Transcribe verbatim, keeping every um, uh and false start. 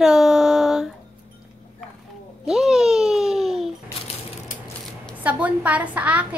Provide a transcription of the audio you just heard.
Yay! Sabon para sa akin.